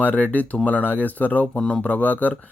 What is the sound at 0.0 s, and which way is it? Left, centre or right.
Speech, left.